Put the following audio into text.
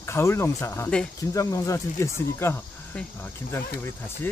가을 농사, 네. 김장 농사 준비했으니까 네. 김장 때 우리 다시.